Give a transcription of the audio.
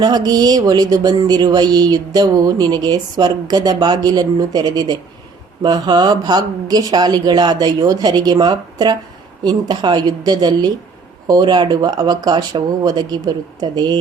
ತಾನಾಗಿಯೇ ಒಲಿದು ಬಂದಿರುವ ಈ ಯುದ್ಧವು ನಿನಗೆ ಸ್ವರ್ಗದ ಬಾಗಿಲನ್ನು ತೆರೆದಿದೆ. ಮಹಾಭಾಗ್ಯಶಾಲಿಗಳಾದ ಯೋಧರಿಗೆ ಮಾತ್ರ ಇಂತಹ ಯುದ್ಧದಲ್ಲಿ ಹೋರಾಡುವ ಅವಕಾಶವು ಒದಗಿ ಬರುತ್ತದೆ.